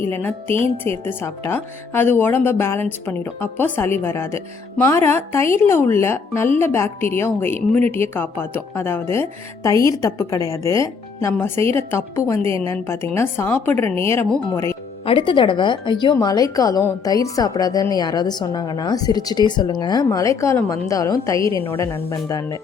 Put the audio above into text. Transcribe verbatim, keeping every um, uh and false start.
இல்லைன்னா தேன் சேர்த்து சாப்பிட்டா அது உடம்ப பேலன்ஸ் பண்ணிடும். அப்போ சளி வராது. மாறா தயிரில் உள்ள நல்ல பாக்டீரியா உங்கள் இம்யூனிட்டியை காப்பாற்றும். அதாவது தயிர் தப்பு கிடையாது. நம்ம செய்கிற தப்பு வந்து என்னன்னு பார்த்தீங்கன்னா சாப்பிட்ற நேரமும் முறை. அடுத்த தடவை ஐயோ மழைக்காலம் தயிர் சாப்பிடாதன்னு யாராவது சொன்னாங்கன்னா சிரிச்சுட்டே சொல்லுங்கள், மழைக்காலம் வந்தாலும் தயிர் என்னோட நண்பன் தான்.